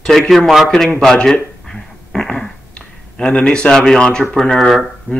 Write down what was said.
Take your marketing budget, and any savvy entrepreneur